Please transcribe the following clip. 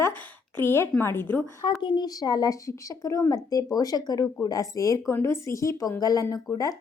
Create ಮಾಡಿದರು. ಹಾಗೆಯೇ ಶಾಲಾ ಶಿಕ್ಷಕರು ಮತ್ತು ಪೋಷಕರು ಕೂಡ ಸೇರಿಕೊಂಡು ಸಿಹಿ ಪೊಂಗಲನ್ನು ಕೂಡ.